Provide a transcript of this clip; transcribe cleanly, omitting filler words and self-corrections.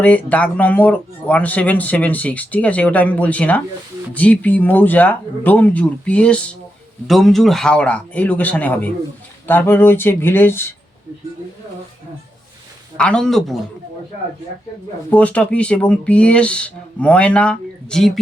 দাগ নম্বর 1776, ঠিক আছে, ওটা আমি বলছি না। জিপি মৌজা ডোমজুড়, PS Domjur Howrah, এই লোকেশানে হবে। তারপরে রয়েছে village Anandpur, post office এবং PS ময়না, জিপি।